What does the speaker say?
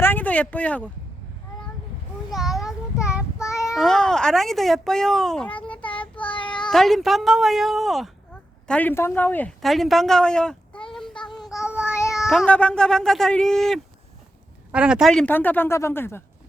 아랑이도 예뻐요 하고. 우리 아랑이도 예뻐요. 어, 아랑이도 예뻐요. 아랑이도 예뻐요. 달림 반가워요. 달림 반가워요. 달림 반가워요. 달림 반가워요. 반가 반가 반가 달림. 아랑아 달림 반가 반가 반가 해봐.